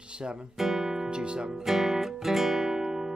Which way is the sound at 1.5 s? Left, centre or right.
Centre.